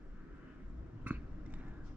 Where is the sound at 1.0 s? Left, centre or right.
Right.